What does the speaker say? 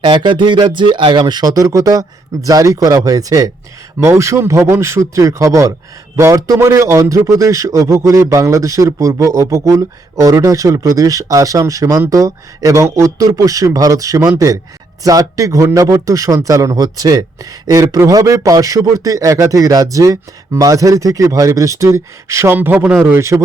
একাধিক রাজ্যে আগাম সতর্কতা জারি করা হয়েছে। মৌসম ভবন সূত্রের খবর, বর্তমানে অন্ধ্রপ্রদেশ উপকূলে বাংলাদেশের পূর্ব উপকূল, অরুণাচল প্রদেশ, আসাম সীমান্ত এবং উত্তর পশ্চিম ভারত সীমান্তের চারটি ঘূর্ণাবর্ত সঞ্চালন হচ্ছে। এর প্রভাবে পার্শ্ববর্তী একাধিক রাজ্যে মাঝারি থেকে ভারী বৃষ্টির সম্ভাবনা রয়েছে।